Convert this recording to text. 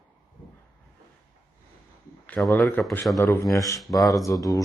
Kawalerka posiada również bardzo